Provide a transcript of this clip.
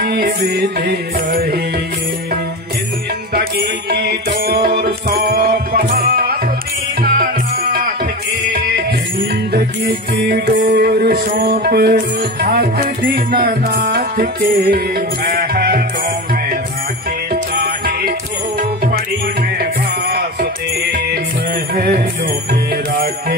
विधि रहिए। जिंदगी की डोर सौंप हाथ दीनानाथ के। जिंदगी की डोर सौंप हाथ दीनानाथ के। महलों में राखे चाहे झोपड़ी में वास दे। महलों में राखे।